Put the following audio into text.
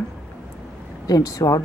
Gente, se o áudio